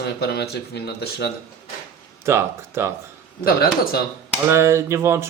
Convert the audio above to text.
Parametry powinno dać radę. Tak. Dobra, to co? Ale nie włączył.